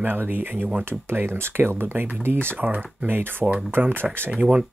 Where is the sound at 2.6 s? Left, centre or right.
Right.